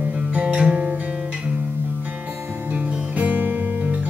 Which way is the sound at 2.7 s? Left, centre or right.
Right.